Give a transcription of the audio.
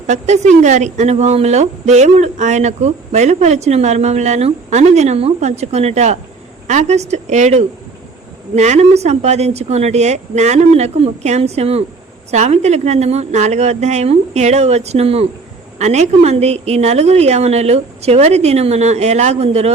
భక్త సింగ్ గారి అనుభవంలో దేవుడు ఆయనకు బయలుపరిచిన మర్మములను అనుదినము పంచుకొనుట. ఆగస్టు 7. జ్ఞానము సంపాదించుకొనుటయే జ్ఞానమునకు ముఖ్యాంశము. సామెతల గ్రంథము 4వ అధ్యాయము 7వ వచనము. అనేక మంది ఈ నలుగురు యవనులు చివరి దినమున ఎలాగుందురో.